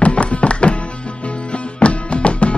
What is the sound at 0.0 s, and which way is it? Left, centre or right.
Music, left.